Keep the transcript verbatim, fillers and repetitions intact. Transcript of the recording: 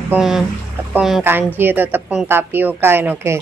Tepung tepung kanji atau tepung tapioka ini guys.